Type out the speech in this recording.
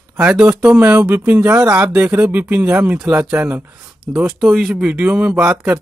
हाय दोस्तों, मैं हूं विपिन झा और आप देख रहे हैं विपिन झा मिथिला चैनल। दोस्तों, इस वीडियो में बात करते